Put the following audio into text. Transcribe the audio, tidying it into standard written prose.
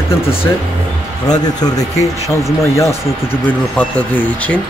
Sıkıntısı radyatördeki şanzıman yağ soğutucu bölümü patladığı için.